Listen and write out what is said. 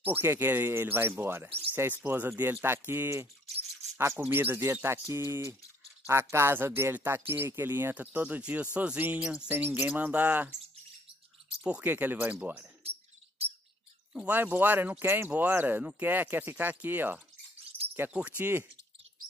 Por que que ele vai embora? Se a esposa dele tá aqui, a comida dele tá aqui, a casa dele tá aqui, que ele entra todo dia sozinho, sem ninguém mandar. Por que que ele vai embora? Não vai embora, não quer ir embora, não quer, quer ficar aqui, ó. Quer curtir.